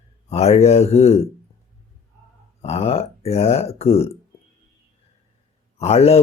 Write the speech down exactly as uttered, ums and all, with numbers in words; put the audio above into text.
அழகு, அழகு. அளவு.